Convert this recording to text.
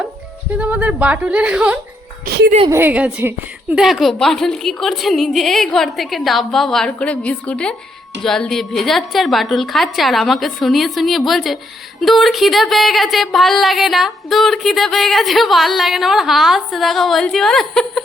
কিন্তু আমাদের বাটুলের এখন খিদে পেয়ে গেছে। দেখো বাটুল কি করছে, নিজে ঘর থেকে ডাব্বা বার করে বিস্কুটের জল দিয়ে ভেজাচ্ছে আর বাটুল খাচ্ছে, আর আমাকে শুনিয়ে শুনিয়ে বলছে দূর খিদে পেয়ে গেছে ভাল লাগে না, দূর খিদে পেয়ে গেছে ভাল লাগে না। আমার হাসছে দেখো বলছি বলে।